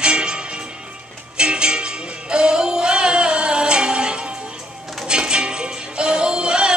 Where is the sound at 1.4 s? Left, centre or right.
Centre.